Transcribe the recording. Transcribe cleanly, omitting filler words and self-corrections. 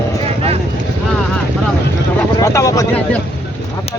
बताओ.